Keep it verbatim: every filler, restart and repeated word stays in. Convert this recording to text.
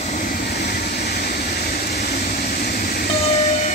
(no speech)